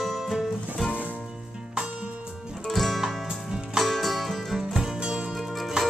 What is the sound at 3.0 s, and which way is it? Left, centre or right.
Music, centre.